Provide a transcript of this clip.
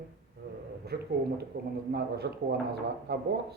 В вжитковому такому вжиткова назва, або.